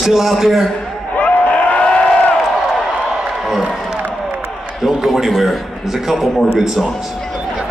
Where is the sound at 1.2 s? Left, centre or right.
Left.